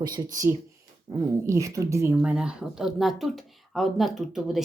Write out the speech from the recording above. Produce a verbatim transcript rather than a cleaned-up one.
Ось оці, м, їх тут дві в мене. От одна тут, а одна тут, то буде.